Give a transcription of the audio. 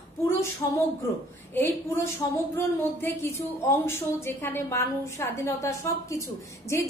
পুরো সমগ্র, এই পুরো সমগ্রর মধ্যে কিছু অংশ যেখানে মানুষ, স্বাধীনতা, সবকিছু যে।